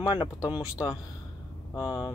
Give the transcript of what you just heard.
Нормально, потому что